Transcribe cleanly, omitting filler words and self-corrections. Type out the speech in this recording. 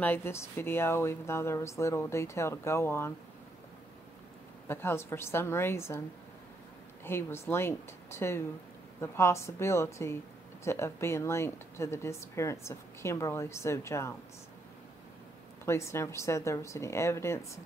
Made this video even though there was little detail to go on, because for some reason he was linked to the possibility of being linked to the disappearance of Kimberly Sue Jones. Police never said there was any evidence.